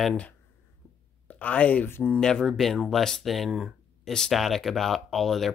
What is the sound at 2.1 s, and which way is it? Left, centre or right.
Speech, centre.